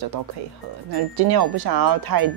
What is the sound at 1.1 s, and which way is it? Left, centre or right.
Speech, right.